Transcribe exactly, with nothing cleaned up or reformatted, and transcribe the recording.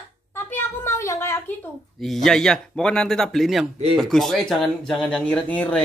Tapi aku mau yang kayak gitu. Iya iya, pokoknya nanti tak beliin yang bagus. Eh, Pokoknya jangan jangan yang ngirit-ngirit.